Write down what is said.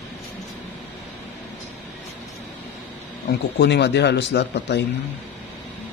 Ang kuko ni Mother halos lahat patay na.